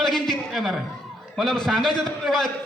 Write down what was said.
गिनती येणार आहे. मला सांगायचं तर.